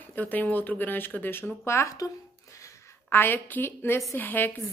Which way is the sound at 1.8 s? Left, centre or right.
Left.